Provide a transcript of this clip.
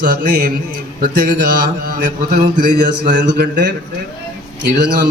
సార్ని ప్రత్యేకంగా నేను కృతజ్ఞతలు తెలియజేస్తున్నాను. ఎందుకంటే ఈ విధంగా.